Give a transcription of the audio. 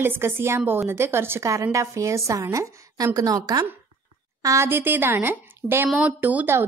Discuss ചെയ്യാൻ പോകുന്നത് കുറച്ച് കറണ്ട് അഫയേഴ്സ് ആണ്. നമുക്ക് നോക്കാം. ആദ്യത്തേതാണ് ഡെമോ 2.